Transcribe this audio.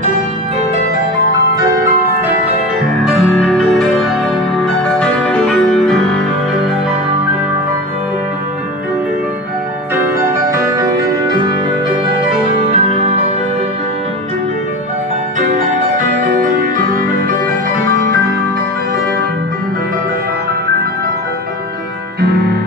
(no speech)